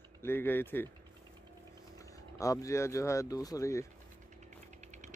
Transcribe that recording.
ली गई थी। अब ये जो है दूसरी।